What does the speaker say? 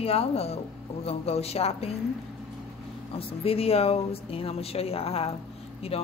Y'all, we're gonna go shopping on some videos, and I'm gonna show y'all how you don't.